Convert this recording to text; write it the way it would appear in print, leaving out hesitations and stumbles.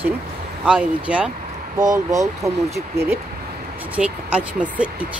Ayrıca bol bol tomurcuk verip çiçek açması için.